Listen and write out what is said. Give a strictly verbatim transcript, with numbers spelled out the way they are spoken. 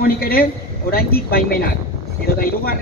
Ere, oraindik baimenak, edota hirugarren.